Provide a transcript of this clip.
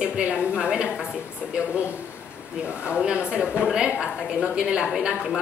Siempre la misma vena es casi sentido común. Digo, a uno no se le ocurre hasta que no tiene las venas que más